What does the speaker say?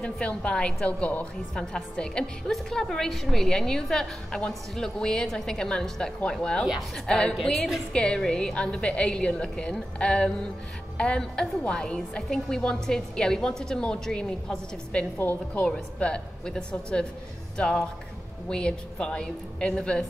And filmed by Dyl Goch, he's fantastic. And it was a collaboration, really. I knew that I wanted to look weird. I think I managed that quite well. Yes, very good. Weird and scary and a bit alien looking. Otherwise, I think we wanted a more dreamy, positive spin for the chorus, but with a sort of dark, weird vibe in the verse.